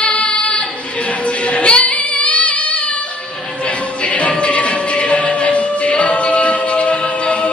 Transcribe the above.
Yeah.